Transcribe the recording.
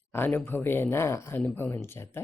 అనుభవేన అనుభవం చేత.